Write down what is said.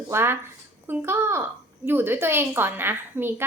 ว่าคุณก็อยู่ด้วยตัวเองก่อนนะมี